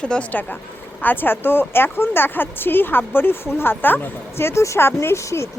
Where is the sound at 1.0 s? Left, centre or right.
Left.